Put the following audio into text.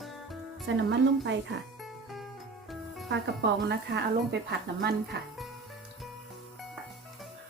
ใส่น้ำมันลงไปค่ะ ปลากระป๋องนะคะ เอาลงไปผัดน้ำมันค่ะ